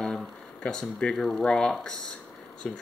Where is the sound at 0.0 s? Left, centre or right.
Centre.